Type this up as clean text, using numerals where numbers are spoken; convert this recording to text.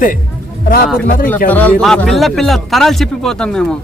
రాకపోతే మాత్రం మా పిల్ల పిల్ల తరాలు చెప్పిపోతాం మేము.